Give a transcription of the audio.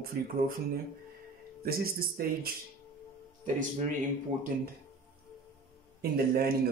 Hopefully grow from them. This is the stage that is very important in the learning.